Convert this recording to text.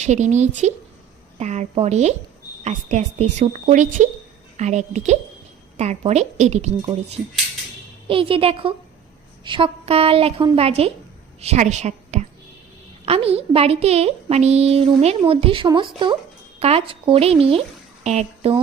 সেরে নিয়েছি, তারপরে আস্তে আস্তে শ্যুট করেছি আর একদিকে তারপরে এডিটিং করেছি। এই যে দেখো, সকাল এখন বাজে 7:30। আমি বাড়িতে মানে রুমের মধ্যে সমস্ত কাজ করে নিয়ে একদম।